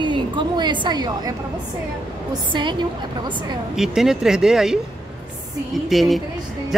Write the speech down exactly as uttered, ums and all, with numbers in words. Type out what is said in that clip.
Como esse aí, ó, é pra você. O Sênior é pra você. E tem três D aí? Sim, E tem. Tem três D.